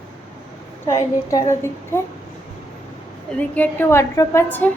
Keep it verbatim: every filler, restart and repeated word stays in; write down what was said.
Toilet আর ওদিকটায়, এদিকে একটা wardrobe আছে।